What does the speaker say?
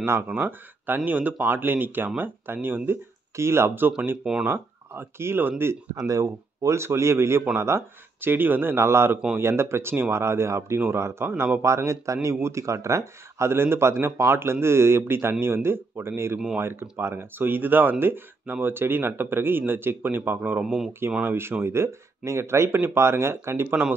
என்ன ஆகும்னா தண்ணி வந்து பாட்டிலே நிற்காம தண்ணி வந்து கீழே அப்சர்வ் பண்ணி போனால் கீழே வந்து அந்த ஹோல்ஸ் வழியே வெளியே போனால் தான் செடி வந்து நல்லாயிருக்கும், எந்த பிரச்சனையும் வராது அப்படின்னு ஒரு அர்த்தம். நம்ம பாருங்கள், தண்ணி ஊற்றி காட்டுறேன், அதுலேருந்து பார்த்தீங்கன்னா பாட்லேருந்து எப்படி தண்ணி வந்து உடனே ரிமூவ் ஆயிருக்குன்னு பாருங்கள். ஸோ இதுதான் வந்து நம்ம செடி நட்ட பிறகு இந்த செக் பண்ணி பார்க்கணும், ரொம்ப முக்கியமான விஷயம் இது. நீங்கள் ட்ரை பண்ணி பாருங்கள், கண்டிப்பாக நம்ம.